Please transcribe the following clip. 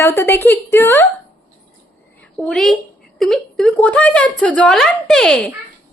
দাও তো দেখি একটু। উরি, তুমি তুমি কোথায় যাচ্ছ জল আনতে?